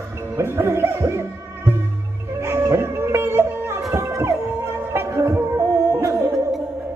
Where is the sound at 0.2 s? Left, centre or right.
Right.